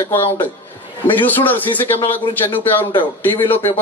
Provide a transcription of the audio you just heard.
ఎక్కువగా ఉంటాయి. మీరు చూస్తున్నారు సీసీ కెమెరాల గురించి ఎన్ని ఉపయోగాలు ఉంటాయి. టీవీలో, పేపర్.